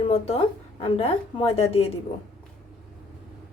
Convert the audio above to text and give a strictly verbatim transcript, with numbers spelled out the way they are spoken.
মতো আমরা ময়দা দিয়ে দিব।